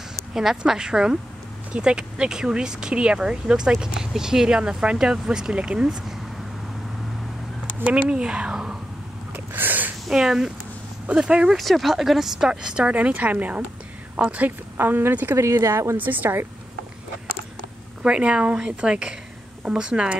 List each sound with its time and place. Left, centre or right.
0.3 s speech: centre
5.6 s speech: right
5.9 s speech: centre
7.8 s speech: right
9.3 s a sound: right
10.0 s speech: centre
11.5 s speech: centre
12.8 s speech: right
14.8 s speech: right
15.3 s speech: right
16.0 s speech: right
18.0 s speech: right